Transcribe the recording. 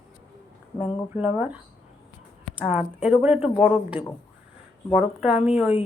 Mango flavour. আর এর উপরে একটু বরফ দেবো। বরফটা আমি ওই